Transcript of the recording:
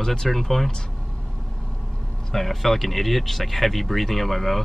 At certain points. So I felt like an idiot, just like heavy breathing in my mouth.